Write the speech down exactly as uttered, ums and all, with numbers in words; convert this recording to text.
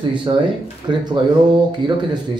수 있어. 그래프가 요렇게 이렇게 될 수도 있어.